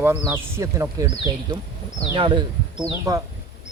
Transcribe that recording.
നസ്യത്തിനൊക്കെ എടുക്കുമായിരിക്കും. ഞങ്ങൾ തുമ്പ.